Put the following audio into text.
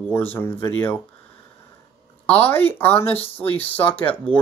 Warzone video. I honestly suck at